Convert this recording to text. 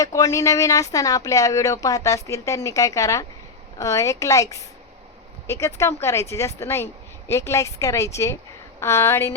कोणी नवीन असताना आपल्या व्हिडिओ पाहत असतील त्यांनी काय करा, एक लाईक्स, एकच काम करायचे, जास्त नाही, एक लाईक्स करायचे आणि.